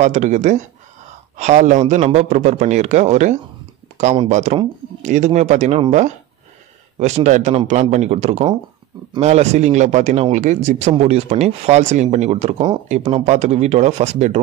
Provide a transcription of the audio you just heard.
பார்த்துருக்குது ஹாலில் வந்து நம்ம ப்ரிப்பேர் பண்ணியிருக்க ஒரு காமன் பாத்ரூம். இதுக்குமே பார்த்திங்கன்னா நம்ம வெஸ்டர்ன் டாய்லெட் தான் நம்ம பிளான் பண்ணி கொடுத்துருக்கோம். மேலே சீலிங்கில் பார்த்தீங்கன்னா உங்களுக்கு gypsum board use பண்ணி ஃபால் சீலிங் பண்ணி கொடுத்துருக்கோம். இப்போ நம்ம பார்த்துட்டு வீட்டோட ஃபஸ்ட் பெட்ரூம்.